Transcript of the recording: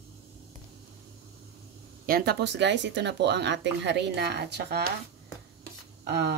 Yan, tapos guys, ito na po ang ating harina at saka